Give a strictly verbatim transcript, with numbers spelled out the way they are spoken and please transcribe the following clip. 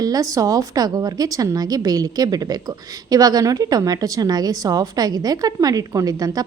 ಎಲ್ಲ ಸಾಫ್ಟ್ ಆಗೋವರೆಗೆ ಚೆನ್ನಾಗಿ ಬೇಯಲಿಕ್ಕೆ ಬಿಡಬೇಕು. ಇವಾಗ ನೋಡಿ, ಟೊಮ್ಯಾಟೊ ಚೆನ್ನಾಗಿ ಸಾಫ್ಟ್ ಆಗಿದೆ. ಕಟ್ ಮಾಡಿ ಇಟ್ಕೊಂಡಿದ್ದಂಥ.